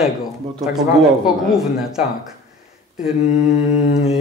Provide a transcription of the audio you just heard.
Bo to tak zwane pogłowne, tak.